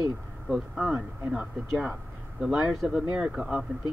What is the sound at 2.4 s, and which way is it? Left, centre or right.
Speech, centre.